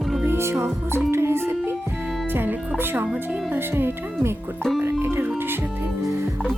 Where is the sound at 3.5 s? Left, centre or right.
Right.